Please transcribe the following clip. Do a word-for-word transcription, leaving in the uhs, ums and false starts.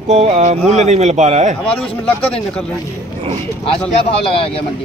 को मूल्य नहीं मिल पा रहा है, हमारे उसमें लागत नहीं निकल रही है। आज क्या भाव लगाया गया मंडी?